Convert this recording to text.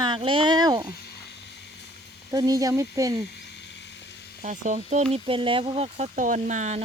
ากแล้ว ต้นนี้ยังไม่เป็น แต่สองต้นนี้เป็นแล้วเพราะว่าเขาตอนมาเนาะ